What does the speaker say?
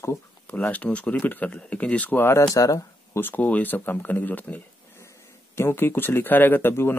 तो लास्ट में उसको रिपीट कर ले। लेकिन जिसको आ रहा है सारा उसको ये सब काम करने की जरूरत नहीं है, क्योंकि कुछ लिखा रहेगा तभी वो।